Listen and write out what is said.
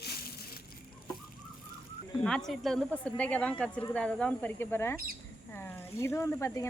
ஆச்சி வீட்டில் வந்து இப்போ சுண்டைக்காய் தான் காய்ச்சிருக்குது, அதை தான் வந்து பறிக்க போகிறேன். இது வந்து பார்த்திங்கன்னா.